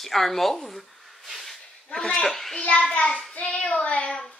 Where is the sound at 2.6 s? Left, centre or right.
Left.